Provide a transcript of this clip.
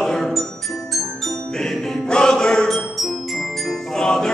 Baby brother, father.